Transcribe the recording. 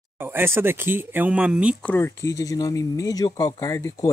Essa daqui é uma micro orquídea de nome Mediocalcar.